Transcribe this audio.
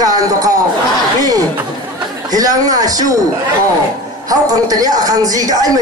Kan tu khou. Ni. Hilang a su. Oh. How khang tani akhang zi gaymei.